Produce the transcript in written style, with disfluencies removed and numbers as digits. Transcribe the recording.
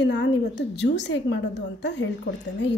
ನಾನಿವತ್ತು ಜ್ಯೂಸ್ ಹೇಗೆ ಮಾಡೋದು ಅಂತ ಹೇಳ್ಕೊಡ್ತೇನೆ.